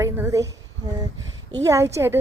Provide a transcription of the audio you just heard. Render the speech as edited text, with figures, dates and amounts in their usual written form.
പറയുന്നത് ഈ ആഴ്ചയായിട്ട്.